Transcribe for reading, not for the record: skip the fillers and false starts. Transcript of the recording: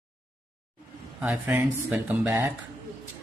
Hi friends, welcome back.